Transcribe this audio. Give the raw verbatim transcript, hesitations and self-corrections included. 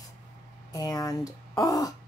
And oh,